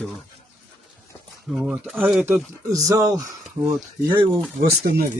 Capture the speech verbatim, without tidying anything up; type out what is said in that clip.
Вот. А этот зал, вот, я его восстановил.